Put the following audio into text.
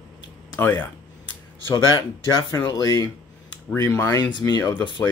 Oh yeah. So that definitely reminds me of the flavor.